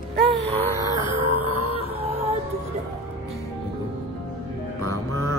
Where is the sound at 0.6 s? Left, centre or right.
Centre.